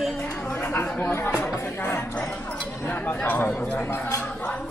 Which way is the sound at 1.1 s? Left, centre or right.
Left.